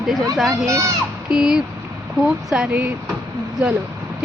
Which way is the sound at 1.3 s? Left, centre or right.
Centre.